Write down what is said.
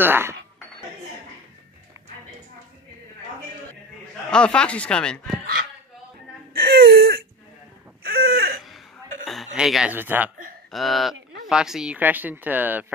Oh, Foxy's coming. Hey guys, what's up? Foxy, you crashed into.